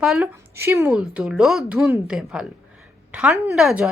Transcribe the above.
ভালো, শিমুল তুলো ধুনতে ভালো। ঠান্ডা জল।